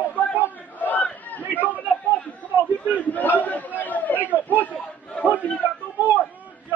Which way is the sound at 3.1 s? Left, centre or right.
Left.